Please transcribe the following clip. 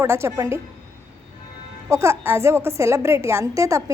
కూడా చెప్పండి. ఒక యాజ్ ఏ ఒక సెలబ్రిటీ అంతే తప్ప.